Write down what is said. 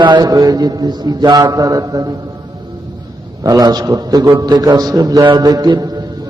হয়ে যেতেছি, যা তাড়াতাড়ি। তালাশ করতে করতে কাসেম যায় দেখে।